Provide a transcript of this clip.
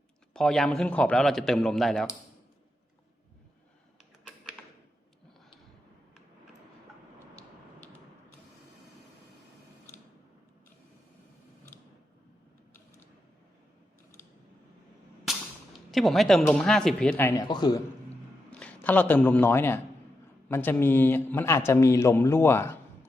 พอยางมันขึ้นขอบแล้วเราจะเติมลมได้แล้ว ที่ผมให้เติมลม 50 psi เนี่ยก็คือ ถ้าเราเติมลมน้อยเนี่ย มันอาจจะมีลมรั่ว